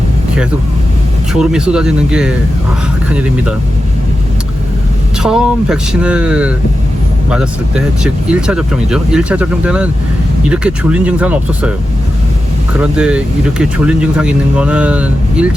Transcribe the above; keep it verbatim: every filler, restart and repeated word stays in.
계속 졸음이 쏟아지는 게 아, 큰일입니다. 처음 백신을 맞았을 때, 즉 일 차 접종이죠. 일 차 접종 때는 이렇게 졸린 증상은 없었어요. 그런데 이렇게 졸린 증상이 있는 거는 일